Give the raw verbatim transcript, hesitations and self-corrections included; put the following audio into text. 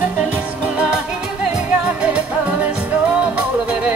Feliz con la idea que tal vez no volveré.